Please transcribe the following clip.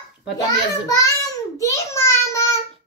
Потом я... Где мама?